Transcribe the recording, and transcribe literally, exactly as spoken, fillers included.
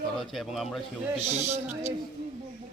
করা হয়েছে এবং আমরা সেই উদ্দেশ্যেই।